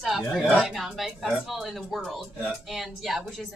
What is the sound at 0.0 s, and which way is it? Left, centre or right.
A woman's voice, centre.